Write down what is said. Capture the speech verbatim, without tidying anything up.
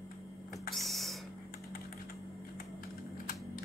Oops.